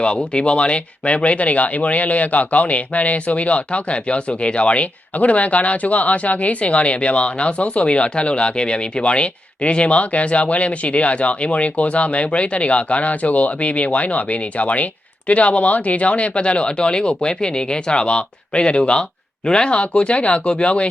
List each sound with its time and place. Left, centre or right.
0.3 s speech: left